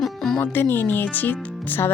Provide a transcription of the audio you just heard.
মধ্যে নিয়ে নিয়েছি সাদা।